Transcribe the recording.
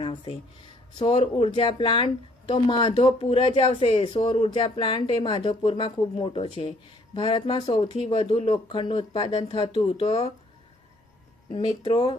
આવશે. સૌર ઉર્જા પ્લાન્ટ તો માધોપુર જ આવશે. સૌર ઉર્જા પ્લાન્ટ એ માધોપુરમાં ખૂબ મોટો છે. ભારતમાં સૌથી વધુ લોખંડનું ઉત્પાદન થતું તો મિત્રો.